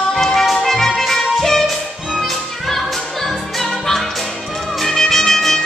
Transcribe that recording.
Kids with your awful clothes, no rock and roll.